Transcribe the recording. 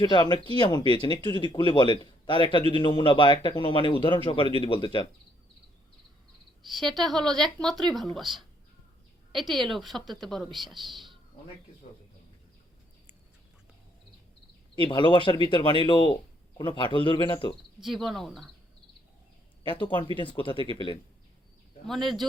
সেটা আপনার কি এমন পেয়েছেন একটু যদি খুলে বলেন, তার একটা যদি নমুনা বা একটা কোনো মানে উদাহরণ সহকারে যদি বলতে চান। সেটা হলো যে একমাত্রই ভালোবাসা, এটাই এলো সবচেয়ে বড় বিশ্বাস। অনেক কিছু আছে। এই ভালোবাসার ভিতর মানে হলো কোনো ফাটল ধরবে না তো? জীবনও না। এত কনফিডেন্স কোথা থেকে পেলেন? মনের জোর।